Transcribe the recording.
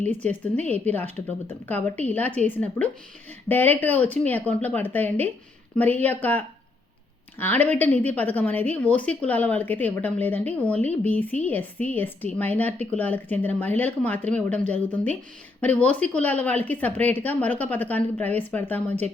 Release చేస్తుంది AP రాష్ట్ర ప్రభుత్వం. కాబట్టి ఇలా చేసినప్పుడు డైరెక్ట్గా వచ్చి మీ అకౌంట్లో పడతాయండి. మరి ఈ యొక్క ఆడబిడ్డ నిధి పథకం అనేది ఓసీ కులాల వాళ్ళకైతే ఇవ్వడం లేదండి. Only BC, SC, ST, minority కులాలకు చెందిన మహిళలకు మాత్రమే ఇవ్వడం జరుగుతుంది. మరి ఓసీ కులాల వాళ్ళకి సపరేట్గా మరొక పథకానికి ప్రవేశపెడతామని చెప్పి.